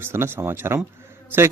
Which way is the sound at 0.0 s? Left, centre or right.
Right.